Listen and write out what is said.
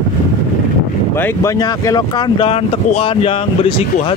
Baik, banyak kelokan dan tekuan yang berisiko.